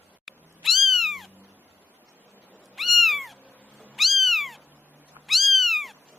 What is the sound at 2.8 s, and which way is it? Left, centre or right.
Cat, centre.